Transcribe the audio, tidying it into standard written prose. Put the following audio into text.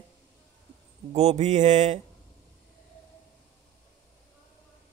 गोभी है।